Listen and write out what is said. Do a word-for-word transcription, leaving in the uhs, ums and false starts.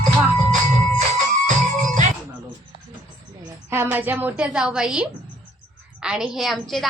ह्या माझ्या मोठ्या जाऊबाई आणि हे आमचे.